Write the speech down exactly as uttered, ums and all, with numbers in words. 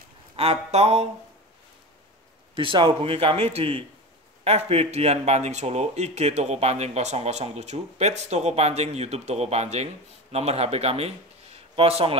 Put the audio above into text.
Atau bisa hubungi kami di F B Dian Pancing Solo, I G Toko Pancing nol nol tujuh, page Toko Pancing, YouTube Toko Pancing, nomor H P kami nol.